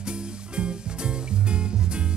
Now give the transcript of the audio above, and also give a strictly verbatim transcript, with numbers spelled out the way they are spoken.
(no speech)